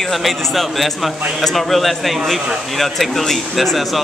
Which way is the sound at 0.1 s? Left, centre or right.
Centre.